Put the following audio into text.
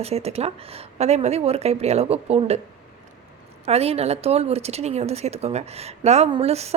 சேர்த்துக்கலாம். அதே மாதிரி ஒரு கைப்பிடி அளவுக்கு பூண்டு, அதையும் நல்லா தோல் உரிச்சிட்டு நீங்கள் வந்து சேர்த்துக்கோங்க. நான் முழுசாக.